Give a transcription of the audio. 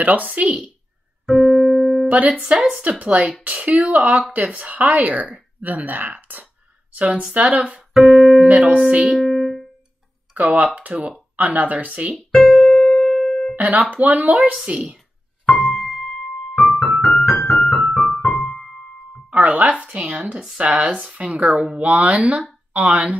Middle C. But it says to play 2 octaves higher than that. So instead of middle C, go up to another C and up one more C. Our left hand says finger 1 on